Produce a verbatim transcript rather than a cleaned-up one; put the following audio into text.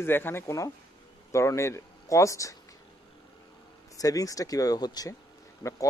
যে এখানে কোনো ধরনের কস্ট সেভিংসটা কীভাবে হচ্ছে, আমরা।